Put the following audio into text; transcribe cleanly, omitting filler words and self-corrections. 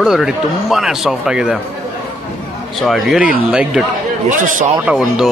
ಜೋಳದ ರೊಟ್ಟಿ ತುಂಬಾ ಸಾಫ್ಟ್ ಆಗಿದೆ. So I really liked it. ಎಷ್ಟು ಸಾಫ್ಟಾಗಿ ಒಂದು.